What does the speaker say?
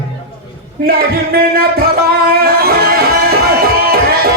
नहीं में न धरा।